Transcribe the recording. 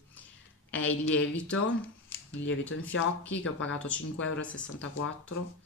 È il lievito in fiocchi che ho pagato 5,64 euro.